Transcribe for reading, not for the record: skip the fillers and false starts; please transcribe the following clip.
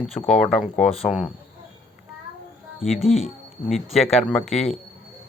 కోసం ఇది నిత్యకర్మకి.